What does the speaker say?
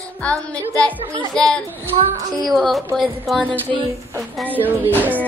That we said she was gonna be a baby.